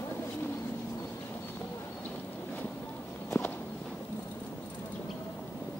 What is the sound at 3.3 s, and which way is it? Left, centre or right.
Walk, left.